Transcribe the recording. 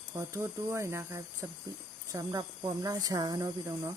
ขอโทษด้วยนะคะสำหรับความล่าช้าเนาะพี่น้องเนาะ